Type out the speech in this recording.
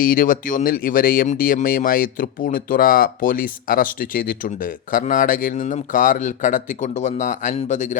21-ൽ ഇവരെ MDMA-യുമായി Tripunithura police arrest ചെയ്തിട്ടുണ്ട്. കർണാടകയിൽ നിന്നും കാറിൽ കടത്തിക്കൊണ്ടുവന്ന 50 ഗ്രാം.